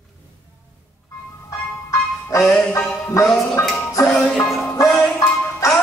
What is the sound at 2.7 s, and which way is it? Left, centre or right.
Music, left.